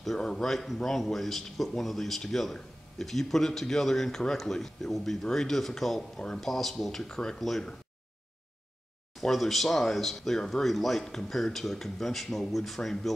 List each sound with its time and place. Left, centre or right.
0.2 s speech: centre
6.1 s speech: centre
6.4 s speech: centre
9.2 s speech: centre